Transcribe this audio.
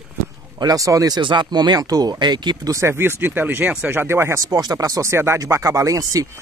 Olha só, nesse exato momento, a equipe do Serviço de Inteligência já deu a resposta para a sociedade bacabalense.